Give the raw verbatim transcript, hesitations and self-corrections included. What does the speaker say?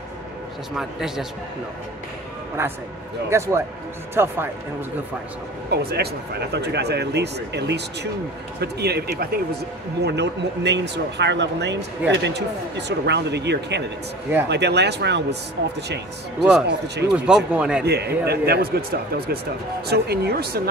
That's my, that's just, you know, what I say. But guess what? It was a tough fight, and it was a good fight. So. Oh, it was an excellent fight. I thought you guys had at least at least two, but you know, if, if I think it was more, note, more names or higher level names, Yeah. it'd have been two sort of round of the year candidates. Yeah. Like that last round was off the chains. Just It was. off the chains. for you We was both two. going at it. Hell Yeah, that, that yeah. was good stuff. That was good stuff. So in your